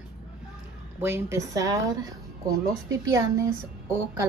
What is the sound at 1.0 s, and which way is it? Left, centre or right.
Speech, centre.